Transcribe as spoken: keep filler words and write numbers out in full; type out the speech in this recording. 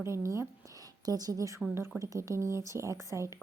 করে নিয়ে কেচি দিয়ে সুন্দর করে কেটে নিয়েছি এক সাইড।